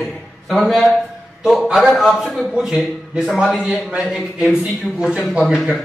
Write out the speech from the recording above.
हैं। समझ में आया? तो अगर आपसे कोई पूछे, जैसे मान लीजिए मैं एक MCQ question format.